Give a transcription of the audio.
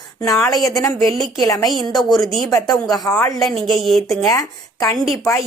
நாளைய தினம் வெள்ளிக்கிழமை இந்த ஒரு தீபத்தை உங்க ஹாலில் நீங்க ஏத்துங்க. கண்டிப்பா.